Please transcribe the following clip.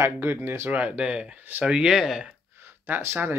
That goodness right there. So yeah, that salad.